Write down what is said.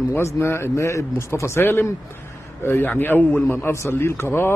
الموازنة النائب مصطفى سالم، يعني أول من أرسل لي القرار.